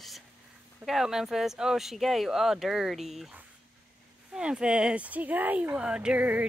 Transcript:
Look out, Memphis. Oh, she got you all dirty. Memphis, she got you all dirty.